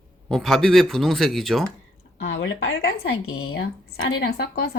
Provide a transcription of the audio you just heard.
밥이 왜 분홍색이죠? 아, 원래 빨간색이에요. 쌀이랑 섞어서.